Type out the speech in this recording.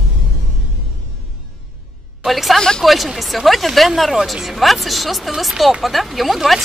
У Олександра Кольченка сьогодні день народження, 26 листопада, йому.